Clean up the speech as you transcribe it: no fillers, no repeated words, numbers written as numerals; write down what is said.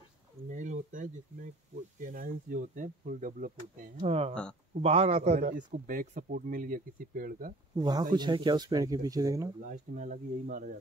Mail होता है जिसमें कैनाइंस जो होते हैं फुल डेवलप होते हैं। हाँ, बाहर आता था। इसको बैक सपोर्ट मिल गया किसी पेड़ का। वहाँ कुछ है क्या उस पेड़ के पीछे देखना? लास्ट में हालांकि यही मारा जाता।